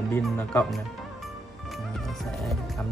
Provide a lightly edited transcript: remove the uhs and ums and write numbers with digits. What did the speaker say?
Pin cộng này. Nó sẽ cắm.